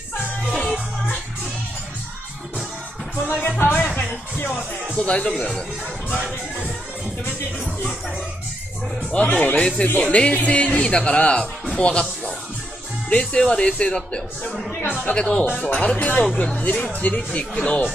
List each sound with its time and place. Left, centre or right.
0.5 s music: centre
3.3 s music: left
3.8 s music: left
4.6 s speech: centre
9.1 s speech: left
13.1 s speech: left